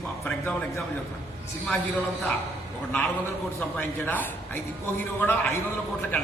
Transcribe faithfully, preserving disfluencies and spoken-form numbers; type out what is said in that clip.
For example example చెప్తున్నాను, cinema హీరోలంతా ఒక నాలుగు వందల కోట్లు సంపాదించాడా, అయితే ఇంకో హీరో కూడా ఐదు వందల కోట్లకి.